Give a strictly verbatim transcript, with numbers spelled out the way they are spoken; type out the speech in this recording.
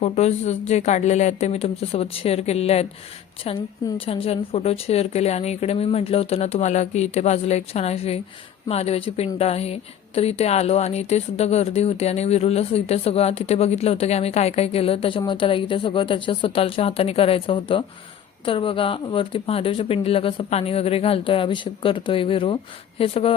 Photos जे काढलेले आहेत ते मी तुमच्यासोबत शेअर केलेले आहेत. छान छान छान फोटो शेअर केले. आणि इकडे मी म्हटलं होतं ना तुम्हाला की इथे बाजूला एक छान अशी महादेवाची पिंड आहे, तर इथे आलो आणि इथे सुद्धा गर्दी होती. आणि विरूला इथे सगळं तिथे बघितलं होतं की आम्ही काय काय केलं, त्याच्यामुळे त्याला इथे सगळं त्याच्या स्वतःच्या हाताने करायचं होतं. तर बघा, वरती महादेवच्या पिंडीला कसं पाणी वगैरे घालतोय, अभिषेक करतोय विरू, हे सगळं.